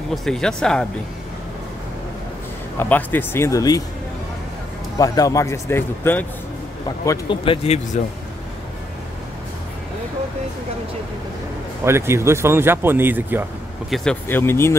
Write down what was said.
Vocês já sabem. Abastecendo ali. Bardahl Max S10 do tanque. Pacote completo de revisão. Olha aqui, os dois falando japonês aqui, ó. Porque esse é o menino.